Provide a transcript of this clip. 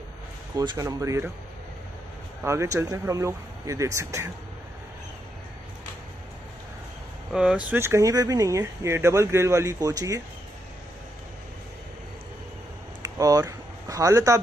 Coach का number ये रहा। आगे चलते हैं फिर हम लोग, ये देख सकते हैं। स्विच कहीं पे भी नहीं है, ये डबल ग्रिल वाली कोच है ये। और हालत आप